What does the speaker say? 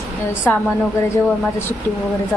सामान वगैरे जेव्हा माझं शिफ्टिंग वगैरे.